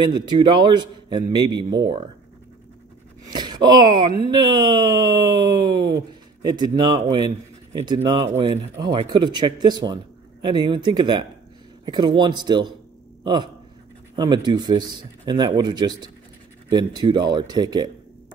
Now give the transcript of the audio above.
The $2 and maybe more. Oh, no! It did not win. It did not win. Oh, I could have checked this one. I didn't even think of that. I could have won still. Oh, I'm a doofus. And that would have just been $2 ticket.